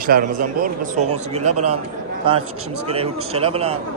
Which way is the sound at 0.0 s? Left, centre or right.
Right.